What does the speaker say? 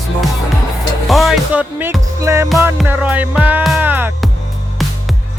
อ้อยสด mix เลมอนอร่อยมาก